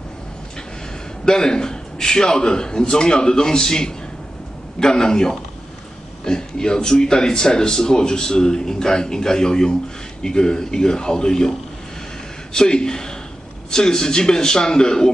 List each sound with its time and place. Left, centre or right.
1.2 s speech: left
12.5 s speech: left